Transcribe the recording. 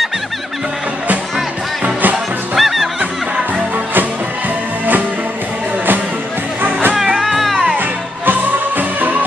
All right.